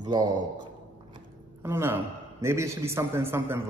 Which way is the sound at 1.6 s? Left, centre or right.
Centre.